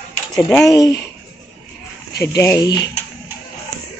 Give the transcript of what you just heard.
Today.